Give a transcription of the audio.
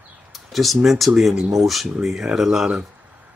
Just mentally and emotionally, had a lot of